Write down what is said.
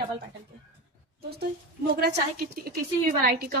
Double petal के। दोस्तों मोगरा चाहे किसी भी वैरायटी का।